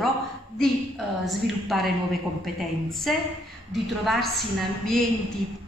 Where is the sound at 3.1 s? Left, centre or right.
Centre.